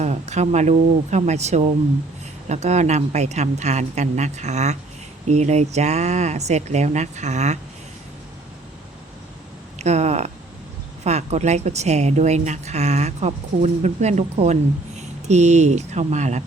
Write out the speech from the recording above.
เข้ามาดูเข้ามาชม แล้วก็นำไปทำทานกันนะคะ นี่เลยจ้าเสร็จแล้วนะคะ ก็ ฝากกดไลค์กดแชร์ด้วยนะคะ ขอบคุณเพื่อนๆทุกคนที่เข้ามารับ